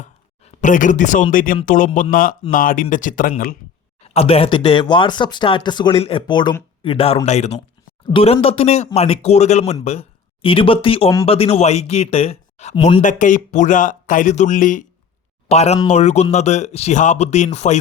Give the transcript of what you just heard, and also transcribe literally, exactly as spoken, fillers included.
പ്രകൃതി സൗന്ദര്യം തുളുമ്പുന്ന നാടിന്റെ ചിത്രങ്ങൾ അദ്ദേഹത്തിന്റെ വാട്സപ്പ് സ്റ്റാറ്റസുകളിൽ എപ്പോഴും ഇടാറുണ്ടായിരുന്നു. ദുരന്തത്തിന് മണിക്കൂറുകൾ മുൻപ് ഇരുപത്തി ഒമ്പതിന് വൈകിട്ട് മുണ്ടക്കൈ പുഴ കലിതുള്ളി പരന്നൊഴുകുന്നത് ശിഹാബുദ്ദീൻ ഫൈസി.